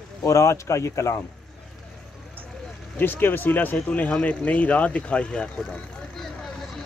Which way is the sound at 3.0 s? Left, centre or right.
Left.